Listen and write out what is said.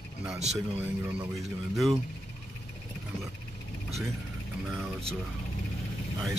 Not signaling, you don't know what he's gonna do. And look, see? And now it's a nice.